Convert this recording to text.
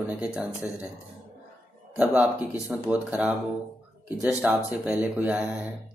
होने के चांसेस रहते हैं। तब आपकी किस्मत बहुत ख़राब हो कि जस्ट आपसे पहले कोई आया है।